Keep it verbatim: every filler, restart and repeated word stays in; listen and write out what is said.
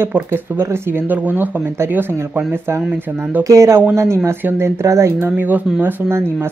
Porque estuve recibiendo algunos comentarios en el cual me estaban mencionando que era una animación de entrada y no, amigos, no es una animación.